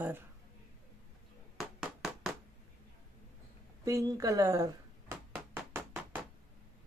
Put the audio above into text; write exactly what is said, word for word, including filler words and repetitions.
Pink color.